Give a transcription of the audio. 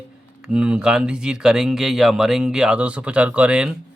গান্ধীজির করেঙ্গে ইয়া মরেঙ্গে আদর্শ প্রচার করেন।